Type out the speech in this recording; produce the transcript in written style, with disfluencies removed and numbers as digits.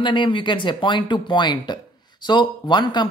The name you can say point to point. So one